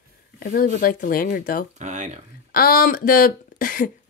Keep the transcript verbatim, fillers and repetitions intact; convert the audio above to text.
I really would like the lanyard, though. I know. Um, the...